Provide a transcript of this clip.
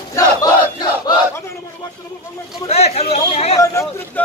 জিন্দাবাদ, জিন্দাবাদ। নেতৃত্বে।